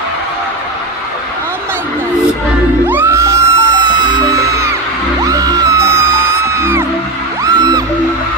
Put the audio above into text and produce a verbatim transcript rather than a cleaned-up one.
Oh my God.